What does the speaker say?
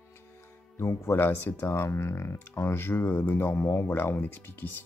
Donc voilà, c'est un jeu, le Normand. Voilà, on explique ici.